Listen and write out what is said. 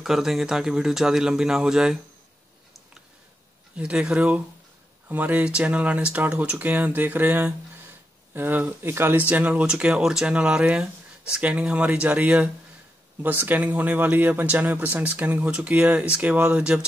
कर देंगे ताकि वीडियो ज़्यादा लंबी ना हो जाए। ये देख रहे हो हमारे चैनल आने स्टार्ट हो चुके हैं, देख रहे हैं 41 चैनल हो चुके हैं और चैनल आ रहे हैं। स्कैनिंग हमारी जारी है, बस स्कैनिंग होने वाली है, 95% स्कैनिंग हो चुकी है। इसके बाद जब